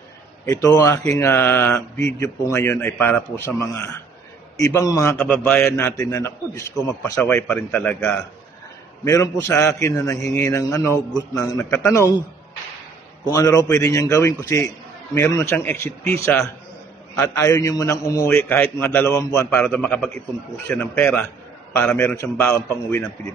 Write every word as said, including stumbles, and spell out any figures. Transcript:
Ito ang aking uh, video po ngayon ay para po sa mga ibang mga kababayan natin na naku, Diyos ko, magpasaway pa rin talaga. Meron po sa akin na nanghingi ng ano, gusto ng nagtatanong kung ano raw pwede niyang gawin kasi meron na siyang exit visa at ayaw niya munang umuwi kahit mga dalawang buwan para daw makapag-ipon po siya ng pera para meron siyang baon pang uwi ng Pilipinas.